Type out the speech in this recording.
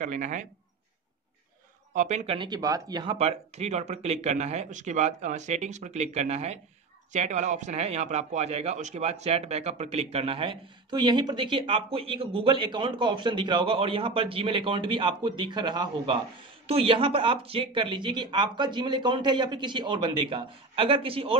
कर लेना है। ओपन करने के बाद यहाँ पर 3 डॉट पर क्लिक करना है। उसके बाद सेटिंग्स पर क्लिक करना है। चैट वाला ऑप्शन है यहाँ पर आपको आ जाएगा। उसके बाद चैट बैकअप पर क्लिक करना है। तो यहीं पर देखिए आपको एक गूगल अकाउंट का ऑप्शन दिख रहा होगा और यहाँ पर जीमेल अकाउंट भी आपको दिख रहा होगा। तो यहाँ पर आप चेक कर लीजिए कि आपका जीमेल अकाउंट है या फिर किसी और बंदे का। अगर किसी और